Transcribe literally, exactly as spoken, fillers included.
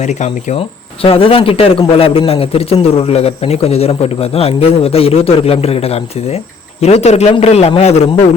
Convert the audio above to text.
மாதிரி காமிக்கும். ஸோ அதுதான் கிட்ட இருக்கும் போல் அப்படின்னு நாங்கள் திருச்செந்தூர் ரோட்டில் கட் பண்ணி கொஞ்சம் தூரம் போயிட்டு பார்த்தோம். அங்கேருந்து பார்த்தா இருபத்தொரு கிலோமீட்டர் கிட்ட காமிச்சது. இருபத்தொரு கிலோமீட்டர் இல்லாமல் அது ரொம்ப.